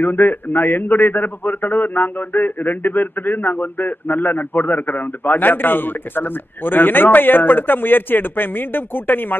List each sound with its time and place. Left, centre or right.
0.0 s a man's voice: left